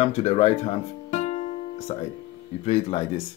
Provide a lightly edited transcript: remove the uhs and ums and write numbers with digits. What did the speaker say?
Come to the right hand side, you play it like this.